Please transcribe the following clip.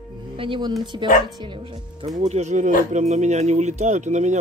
Они вон на тебя улетели уже. Да вот я же говорю, они прям на меня не улетают и на меня.